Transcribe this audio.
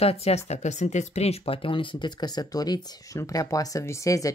Situația asta, că sunteți prinși, poate unii sunteți căsătoriți și nu prea poate să viseze.